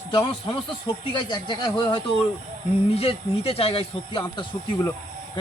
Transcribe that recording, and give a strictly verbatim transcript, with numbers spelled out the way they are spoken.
যখন সমস্ত শক্তি গাইস এক জায়গায় হয়ে হয়তো ও নিজে নিতে চায় গাইস শক্তি, আত্মার শক্তিগুলো।